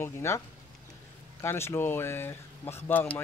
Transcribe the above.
גינה. כאן יש לו מחבר.